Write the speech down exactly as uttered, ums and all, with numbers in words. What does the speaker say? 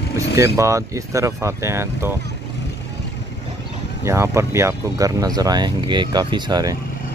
इसके बाद इस तरफ आते हैं तो यहाँ पर भी आपको घर नज़र आएंगे काफ़ी सारे।